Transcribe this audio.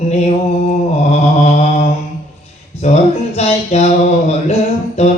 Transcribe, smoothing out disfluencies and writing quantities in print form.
นิ้ว สนใจเจ้าลืมตน